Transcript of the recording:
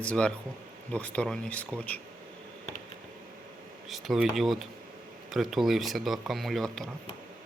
Зверху двосторонній скотч. Світловий діод притулився до акумулятора.